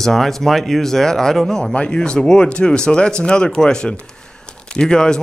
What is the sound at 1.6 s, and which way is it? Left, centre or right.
Speech, centre.